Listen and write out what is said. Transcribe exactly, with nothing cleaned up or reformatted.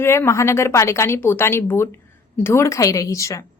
મહાનગરપાલિકાની પોતાની બોટ ધૂળ ખાઈ રહી છે.